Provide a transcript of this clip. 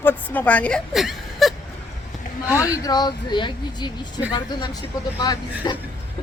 Podsumowanie? Moi drodzy, jak widzieliście, bardzo nam się podobała wizyta.